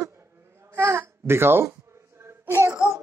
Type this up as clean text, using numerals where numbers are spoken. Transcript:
हाँ। दिखाओ। देखो।